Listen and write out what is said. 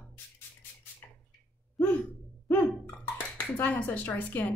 Since I have such dry skin,